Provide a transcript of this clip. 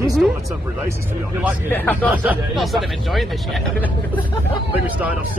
It's still on a temporary basis, to be honest. Yeah, I'm not sort of enjoying this yet. I think we started off.